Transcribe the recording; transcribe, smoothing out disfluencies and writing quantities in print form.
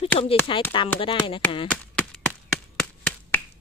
ผู้ชมจะใช้ตำก็ได้นะคะ